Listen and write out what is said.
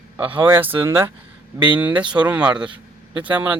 Hava yastığında beyninde sorun vardır. Lütfen buna.